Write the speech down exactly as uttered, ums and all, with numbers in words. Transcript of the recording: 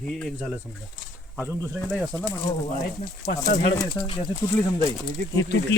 ही एक झालं समजा, अजून दुसऱ्या यालाही असेल ना? हो, हो, आहेत ना, पाच सहा झाडं. याचं याची तुटली समजा ही. ही तुटली.